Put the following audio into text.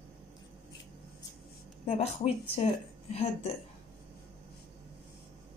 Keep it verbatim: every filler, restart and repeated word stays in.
دابا خويت هاد.